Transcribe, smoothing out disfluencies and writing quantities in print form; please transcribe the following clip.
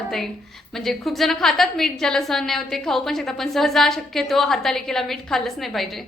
खाता येईल. म्हणजे खूप जण खातात मीठ, ज्याला सहन नाही होते खाऊ पण शकतात, पण सहजा शक्यतो हरतालिकेला मीठ खाल्लंच नाही पाहिजे.